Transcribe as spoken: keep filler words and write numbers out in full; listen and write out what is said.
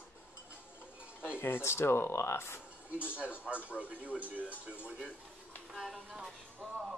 Hey, Okay, it's still a little off. He just had his heart broken. You wouldn't do that to him, would you? I don't know.